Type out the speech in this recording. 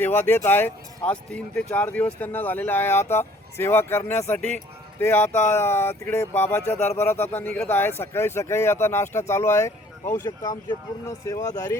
सेवा देत आहे. आज 3 ते 4 दिवस त्यांना झालेले आहे. आता सेवा करण्यासाठी ते आता तिकडे बाबाच्या दरबारात आता निघत आहे. सकाळी सकाळी आता नाश्ता चालू आहे. पाहू शकता आमचे पूर्ण सेवाधारी.